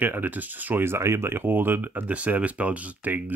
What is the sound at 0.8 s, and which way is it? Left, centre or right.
Speech, right.